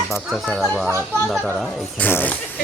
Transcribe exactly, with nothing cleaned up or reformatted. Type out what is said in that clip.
বাচ্চা ছাড়া বা দাদারা এই খেলা।